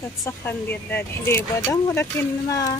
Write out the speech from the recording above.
تتسخن ديال الحليب وهذا، ولكن ما.